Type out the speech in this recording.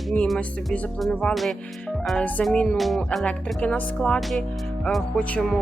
Дні ми собі запланували заміну електрики на складі. Хочемо.